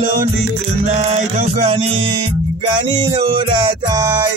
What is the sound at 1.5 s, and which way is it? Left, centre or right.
Music, right.